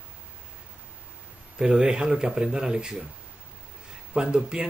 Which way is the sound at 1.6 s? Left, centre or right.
Centre.